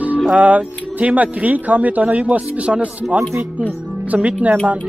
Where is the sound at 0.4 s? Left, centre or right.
Right.